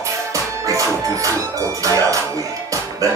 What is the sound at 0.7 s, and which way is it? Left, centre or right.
Music, right.